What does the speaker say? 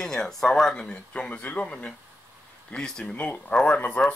С овальными темно-зелеными листьями. Ну, овально за